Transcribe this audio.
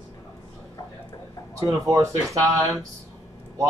2 and a 4, 6 times.